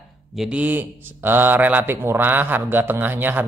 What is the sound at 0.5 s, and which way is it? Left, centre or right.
Speech, right.